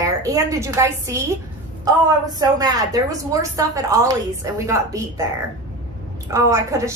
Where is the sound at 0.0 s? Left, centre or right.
Centre.